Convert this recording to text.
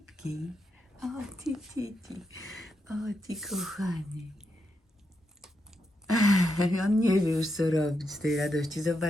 O, ti, ti, ti. O, ti kochani. On nie wie już, co robić z tej radości. Zobacz.